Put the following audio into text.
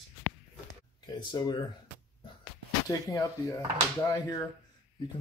Okay, so we're taking out the die here. You can